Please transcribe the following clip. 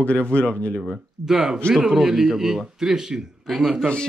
Говоря, выровняли вы. Да, выровняли и трещин. Понимаешь, там.